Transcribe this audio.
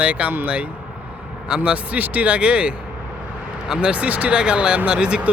নাই, কাম নাই। আপনার সৃষ্টির আগে আল্লাহ আপনার রিজিক।